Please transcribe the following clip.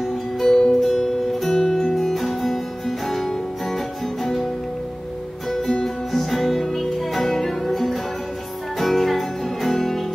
ฉันไม่เคยรู้คนที่สำคัญนั้นมี